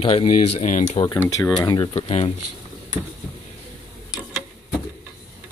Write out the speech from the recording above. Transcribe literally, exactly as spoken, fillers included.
Tighten these and torque them to a hundred foot-pounds.